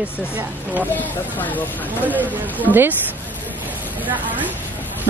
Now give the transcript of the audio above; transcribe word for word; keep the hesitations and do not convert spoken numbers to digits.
This is Yeah. That's fine. This? Is that orange?